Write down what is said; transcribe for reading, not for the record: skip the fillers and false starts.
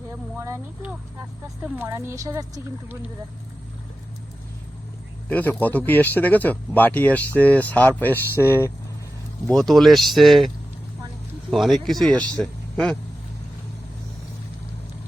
মরানি তো আস্তে আস্তে মরা নিয়ে এসে যাচ্ছে কিন্তু বন্ধুরা। দেখেছো কত কি এসছে, দেখেছো? বাটি এসছে, সার্ফ এসছে, বোতল এসছে, অনেক কিছু এসছে। হ্যাঁ।